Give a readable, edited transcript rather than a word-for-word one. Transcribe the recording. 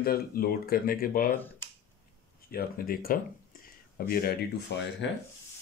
अंदर लोड करने के बाद ये आपने देखा, अब ये ready to fire है।